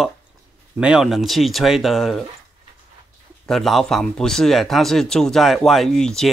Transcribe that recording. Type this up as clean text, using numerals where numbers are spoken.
没有冷气吹的牢房，不是欸，他是住在外役监。